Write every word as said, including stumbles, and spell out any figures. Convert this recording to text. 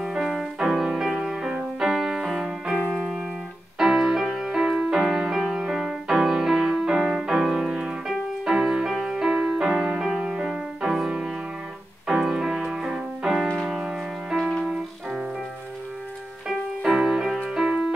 (no speech)